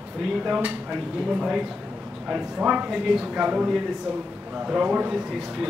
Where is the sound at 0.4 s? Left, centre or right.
Centre.